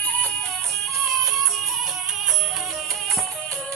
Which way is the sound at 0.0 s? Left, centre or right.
Centre.